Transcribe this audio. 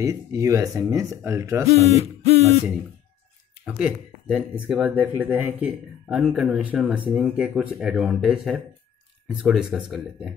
USM means ultrasonic machining. Okay, then इसके बाद देख लेते हैं कि अनकन्वेंशनल मशीनिंग के कुछ एडवांटेज है, इसको डिस्कस कर लेते हैं।